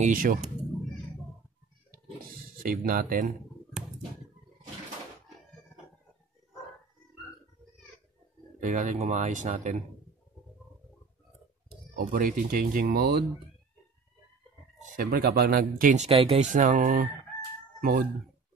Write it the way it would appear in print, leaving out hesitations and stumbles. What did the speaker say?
Issue. Save natin. Tingnan natin kung maayos natin. Operating changing mode. Siyempre kapag nag-change kayo guys ng mode,